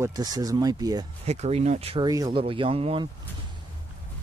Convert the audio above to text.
What this is, might be a hickory nut tree, a little young one.